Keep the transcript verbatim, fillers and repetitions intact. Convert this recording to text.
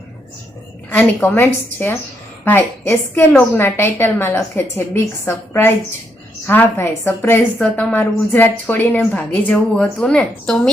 આની કમેન્ટ્સ છે, ભાઈ એસકે લોગના ટાઇટલમાં લખે છે બિગ સરપ્રાઈઝ. હા ભાઈ, સરપ્રાઈઝ તો તમારું ગુજરાત છોડીને ભાગી જવું હતું ને. તો.